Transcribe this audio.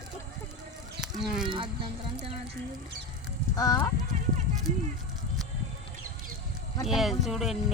అర్ధంతరం తినాల్సింది. చూడు ఎన్ని.